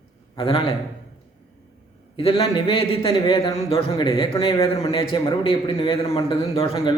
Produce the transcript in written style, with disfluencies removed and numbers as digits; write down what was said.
அதனால் இதெல்லாம் நிவேதித்த நிவேதனம் தோஷம் கிடையாது. ஏற்கனவே நிவேதனம் பண்ணியாச்சே, மறுபடியும் எப்படி நிவேதனம் பண்ணுறதுன்னு தோஷங்கள்.